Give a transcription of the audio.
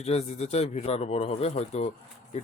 Details দিতে চাই, video আরও বড় হবে হয়তো।